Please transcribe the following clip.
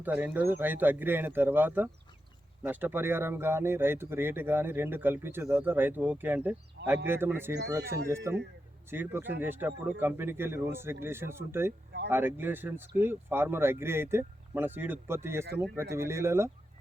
రెండోది, రైతు అగ్రి అయిన తర్వాత నష్టపరిహారం కానీ రైతుకు రేటు కానీ రెండు కల్పించిన తర్వాత రైతు ఓకే అంటే అగ్రి అయితే మనం సీడ్ ప్రొడక్షన్ చేస్తాము. సీడ్ ప్రొడక్షన్ చేసేటప్పుడు కంపెనీకి వెళ్ళి రూల్స్ రెగ్యులేషన్స్ ఉంటాయి. ఆ రెగ్యులేషన్స్కి ఫార్మర్ అగ్రి అయితే మనం సీడ్ ఉత్పత్తి చేస్తాము ప్రతి విలేజ్లలో.